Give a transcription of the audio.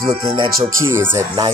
Looking at your kids at night.